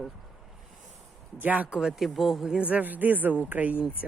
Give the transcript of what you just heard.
Дякувати Богу, він завжди за українця.